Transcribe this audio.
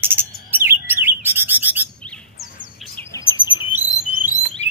(no speech)